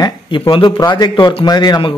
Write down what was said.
இப்போ வந்து project work மாதிரி நமக்கு.